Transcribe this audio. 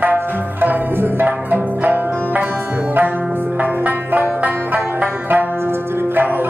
(no speech)